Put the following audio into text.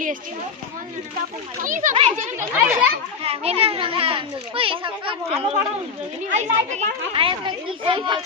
আর একটা কি?